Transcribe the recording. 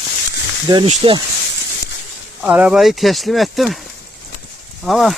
Dönüşte arabayı teslim ettim. Ama